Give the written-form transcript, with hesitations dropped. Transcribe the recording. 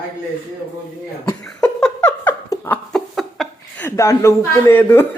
దాంట్లో ఉప్పు లేదు.